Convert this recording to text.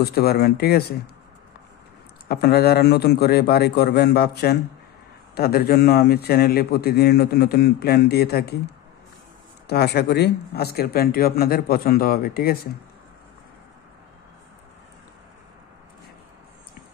বুঝতে পারবেন, ঠিক আছে। আপনারা যারা নতুন করে বাড়ি করবেন ভাবছেন, তাদের জন্য আমি চ্যানেলে প্রতিদিনই নতুন নতুন প্ল্যান দিয়ে থাকি। তো আশা করি আজকের প্ল্যানটিও আপনাদের পছন্দ হবে, ঠিক আছে।